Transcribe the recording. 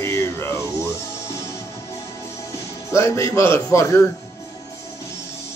Hero. Blame me, motherfucker.